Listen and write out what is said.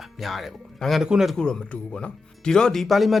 များတယ်ပေါ့။နိုင်ငံတစ်ခုနဲ့တစ်ခုတော့မတူဘူးပေါ့နော်ဒီတော့ဒီပါလီမန်။